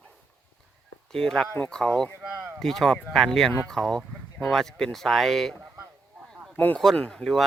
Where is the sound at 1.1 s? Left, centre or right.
Centre.